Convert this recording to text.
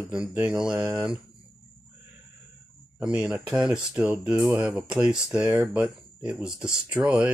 In Dingalan. I mean, I kind of still do. I have a place there, but it was destroyed.